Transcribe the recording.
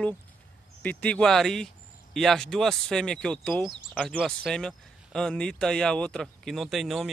Pitiguari e as duas fêmeas que eu tô, as duas fêmeas, Anitta e a outra que não tem nome.